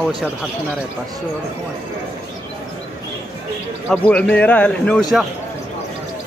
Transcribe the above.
واش هاد حط المريطه شو الاخوان أبو عميرة الحنوشه.